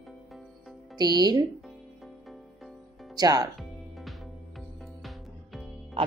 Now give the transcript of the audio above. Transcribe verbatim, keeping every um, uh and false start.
तीन, चार। अब।